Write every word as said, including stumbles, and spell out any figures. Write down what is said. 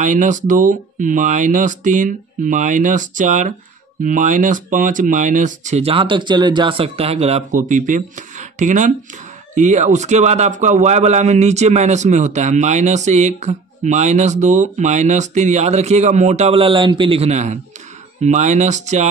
Minus दो, minus तीन, minus चार, माइनस पाँच, माइनस छः, जहाँ तक चले जा सकता है ग्राफ कॉपी पे, ठीक है ना। ये उसके बाद आपका वाई वाला में नीचे माइनस में होता है, माइनस एक, माइनस दो, माइनस तीन, याद रखिएगा मोटा वाला लाइन पे लिखना है, माइनस चार।